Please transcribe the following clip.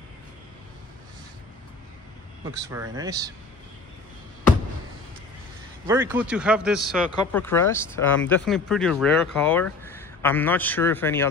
Looks very nice. Very cool to have this Coppercrest. Definitely pretty rare color. I'm not sure if any